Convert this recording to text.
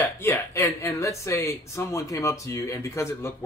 Yeah. And let's say someone came up to you, and because it looked